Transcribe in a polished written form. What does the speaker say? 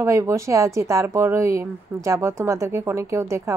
সবাই বসে আছি, তারপর ওই যাব তোমাদেরকে কোনে কেউ দেখা।